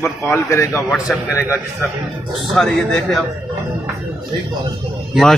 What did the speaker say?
Call करेगा, WhatsApp करेगा, जिस तरह सारे ये देख रहे हैं आप।